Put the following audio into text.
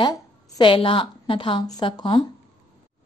10လ2019။